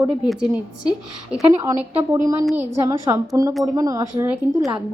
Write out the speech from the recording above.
করে ভেজে নিচ্ছি। এখানে অনেকটা পরিমাণ নিয়েছি, আমার সম্পূর্ণ পরিমাণ মশলাটা কিন্তু লাগবে।